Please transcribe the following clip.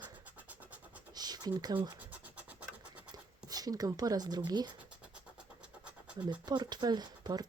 Świnkę. Świnkę po raz drugi. Mamy portfel, portfel.